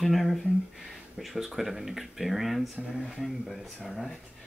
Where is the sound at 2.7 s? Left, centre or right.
Centre.